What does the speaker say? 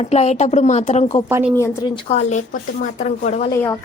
మాట్లాడేటప్పుడు మాత్రం కోపాన్ని నియంత్రించుకోవాలి, లేకపోతే మాత్రం గొడవలు అయ్యే.